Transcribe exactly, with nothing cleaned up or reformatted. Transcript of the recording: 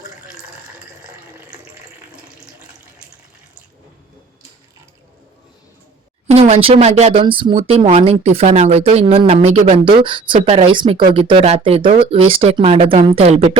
ಇನ್ನು ವಂಶುಮಾಗೆ ಅದೊಂದು smoothie morning tiffin ಆಗೋಯ್ತು. ಇನ್ನೊಂದು ನಮಗೆ ಬಂದು ಸ್ವಲ್ಪ ರೈಸ್ ಮಿಕ್ಕೋಗಿತ್ತು ರಾತ್ರಿದು, ವೇಸ್ಟ್ ಯಾಕೆ ಮಾಡೋದು ಅಂತ ಹೇಳ್ಬಿಟ್ಟು.